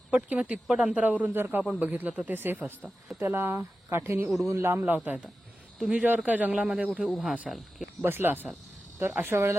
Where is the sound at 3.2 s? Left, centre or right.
Right.